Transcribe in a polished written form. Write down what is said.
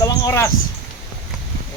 2 oras.